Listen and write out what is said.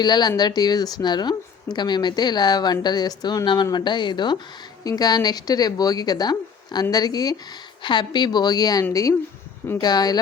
పిల్లలు అందరూ టీవీ చూస్తున్నారు. ఇంకా మేమైతే ఇలా వంటలు చేస్తూ ఉన్నామన్నమాట ఏదో. ఇంకా నెక్స్ట్ రేపు భోగి కదా, అందరికీ హ్యాపీ భోగి అండి. ఇంకా ఇలా.